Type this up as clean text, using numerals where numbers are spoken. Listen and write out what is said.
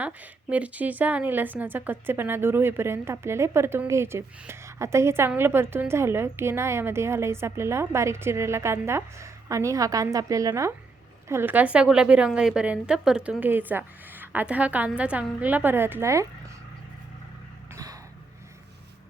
मिरचीचा आणि लसणाचा कच्चेपणा दूर होईपर्यंत आपल्याला हे परतून घ्यायचे. आता हे चांगलं परतून झालं की ना यामध्ये घालायचं आपल्याला बारीक चिरलेला कांदा आणि हा कांदा आपल्याला ना हलकासा गुलाबी रंग येईपर्यंत परतून घ्यायचा. आता हा कांदा चांगला परतला आहे.